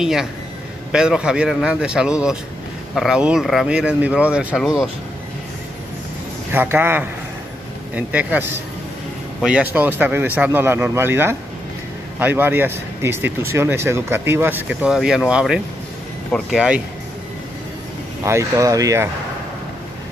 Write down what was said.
Pedro Javier Hernández, saludos. Raúl Ramírez, mi brother, saludos. Acá en Texas, pues ya todo está regresando a la normalidad. Hay varias instituciones educativas que todavía no abren porque hay todavía.